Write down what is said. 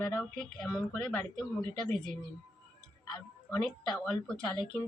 আপনারাও ঠিক এমন করে বাড়িতে মুড়িটা ভেজে নিন। আর অনেকটা অল্প চালে কিন্তু।